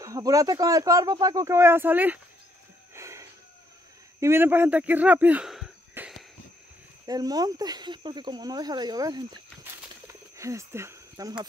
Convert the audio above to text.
Apúrate con el cuerpo, Paco, que voy a salir. Y miren, pues, gente, aquí rápido el monte, porque como no deja de llover, gente. Estamos a